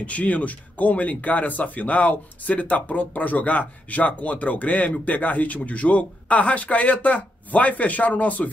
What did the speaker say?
Argentinos, como ele encara essa final, se ele está pronto para jogar já contra o Grêmio, pegar ritmo de jogo. Arrascaeta vai fechar o nosso